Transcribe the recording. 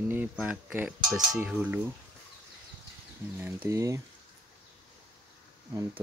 Ini pakai besi hulu. Nanti untuk.